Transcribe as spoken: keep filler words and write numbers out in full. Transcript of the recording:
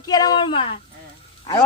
কি আর আমার মা। আর।